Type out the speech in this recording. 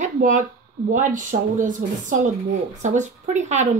Had wide, wide shoulders with a solid walk, so it was pretty hard on